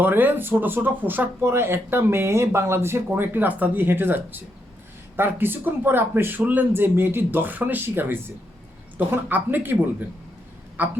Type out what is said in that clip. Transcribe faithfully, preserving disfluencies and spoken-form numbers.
ধরেন ছোট ছোট পোশাক পরা একটা মেয়ে বাংলাদেশের কোনো একটি রাস্তা দিয়ে হেঁটে যাচ্ছে, তার কিছুক্ষণ পরে আপনি শুনলেন যে মেয়েটি ধর্ষণের শিকার হয়েছে, তখন আপনি কি বলবেন? আপনি